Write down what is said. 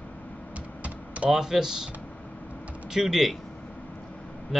Office 2D.